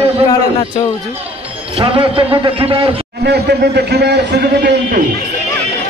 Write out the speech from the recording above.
କାଳ ନାଚ ହଉଛି। ସମସ୍ତଙ୍କୁ ଦେଖିବାର ସୁଯୋଗ ଦିଅନ୍ତୁ।